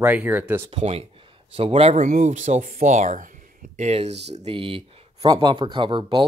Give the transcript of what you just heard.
Right here at this point. So what I've removed so far is the front bumper cover, both.